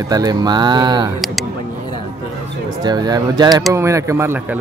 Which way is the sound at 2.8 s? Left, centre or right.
Centre.